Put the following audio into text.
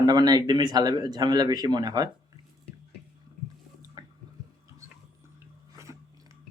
রান্নাবান্না একদমই ঝামেলা বেশি মনে হয়।